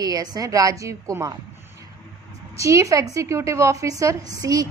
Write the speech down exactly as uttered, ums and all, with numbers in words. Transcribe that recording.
S हैं Rajiv Kumar. Chief executive officer C.